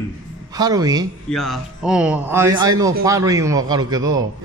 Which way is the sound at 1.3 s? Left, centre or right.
Centre.